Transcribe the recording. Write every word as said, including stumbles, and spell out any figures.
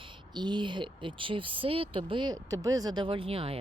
І чи все тебе, тебе задовольняє?